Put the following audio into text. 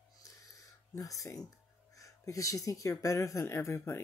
Nothing. Because you think you're better than everybody.